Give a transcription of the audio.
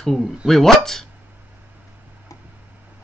Wait, what?